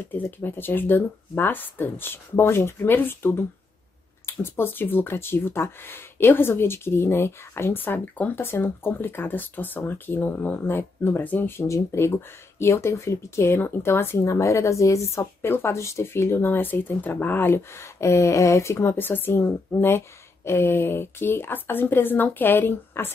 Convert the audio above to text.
Certeza que vai estar te ajudando bastante. Bom, gente, primeiro de tudo, um dispositivo lucrativo, tá? Eu resolvi adquirir, né? A gente sabe como tá sendo complicada a situação aqui no Brasil, enfim, de emprego. E eu tenho um filho pequeno, então, assim, na maioria das vezes, só pelo fato de ter filho, não é aceito em trabalho. Fica uma pessoa assim, né? Que as empresas não querem aceitar.